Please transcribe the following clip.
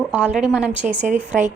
Already మనం చేసేది fry.